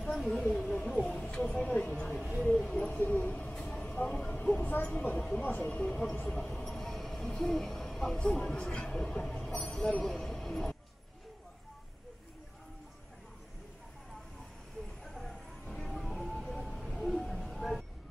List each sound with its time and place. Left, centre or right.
0.1 s a sound: centre
2.5 s owl: centre
3.8 s vehicle: left
4.8 s a woman's voice: left
5.7 s speech: centre
15.0 s music: centre
17.2 s a sound: centre